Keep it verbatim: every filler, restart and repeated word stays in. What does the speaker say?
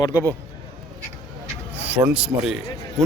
పట్టుకోపో. Friends, మరి.